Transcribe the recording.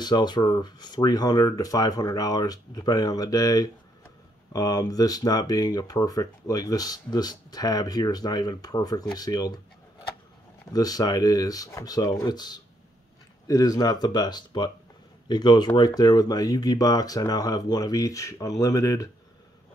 Sells for $300 to $500 depending on the day. This not being a perfect, like this tab here is not even perfectly sealed. This side is, so it is not the best, but it goes right there with my Yugi box. I now have one of each, unlimited.